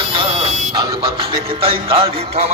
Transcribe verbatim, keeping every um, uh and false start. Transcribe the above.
লাল বাতি দেখে তাই গাড়ি থামা।